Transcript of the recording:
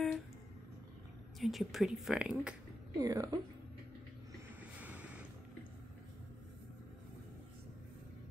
Aren't you pretty, Frank? Yeah.